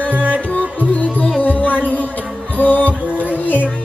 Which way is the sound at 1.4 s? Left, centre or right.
Left.